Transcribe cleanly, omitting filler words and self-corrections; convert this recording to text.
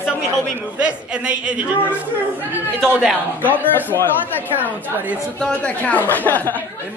Somebody help me move this, and they it's all down. Governor, it's the thought that counts, buddy. It's the thought that counts.